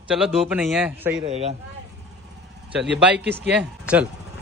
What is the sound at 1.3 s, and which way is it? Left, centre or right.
Speech, right.